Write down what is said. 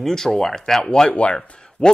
Neutral wire, that white wire. Well,